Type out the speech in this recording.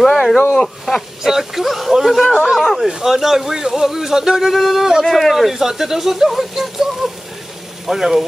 Oh no, we was like, no, no, no, no, no. I turned around, he was like, dead. I was like, no, get off. I never.